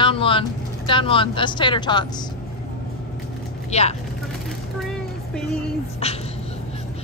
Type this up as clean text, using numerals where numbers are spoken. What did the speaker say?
Down one. Down one. That's tater tots. Yeah. Krispies.